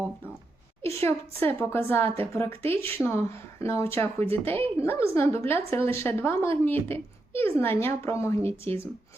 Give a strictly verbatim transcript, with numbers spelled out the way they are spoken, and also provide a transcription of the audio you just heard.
І щоб це показати практично на очах у дітей, нам знадобляться лише два магніти і знання про магнетизм.